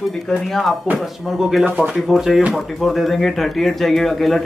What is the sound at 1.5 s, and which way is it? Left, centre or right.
Speech, centre.